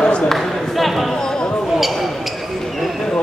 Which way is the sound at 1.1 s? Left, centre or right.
Centre.